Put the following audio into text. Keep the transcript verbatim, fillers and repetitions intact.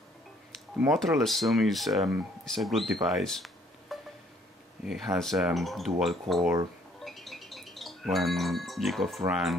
The Motorola Xoom is, um, is a good device. It has um, dual core, one gig of RAM.